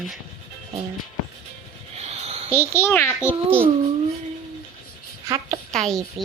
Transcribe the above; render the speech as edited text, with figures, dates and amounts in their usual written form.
Ayan. Tiki na tip. Hotdog tayo.